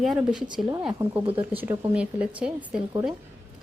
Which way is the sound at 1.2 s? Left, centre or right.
Right.